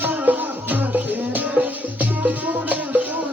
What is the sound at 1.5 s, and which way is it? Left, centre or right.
Music, right.